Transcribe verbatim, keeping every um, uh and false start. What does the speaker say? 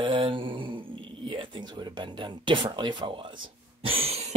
And yeah, things would have been done differently if I was.